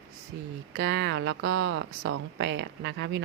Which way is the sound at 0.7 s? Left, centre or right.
Right.